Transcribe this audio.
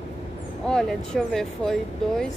Olha, deixa eu ver, foi 2,